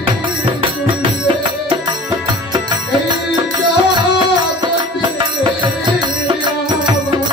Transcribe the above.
এই জগতে।